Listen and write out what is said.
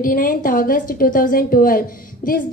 29th August 2012. This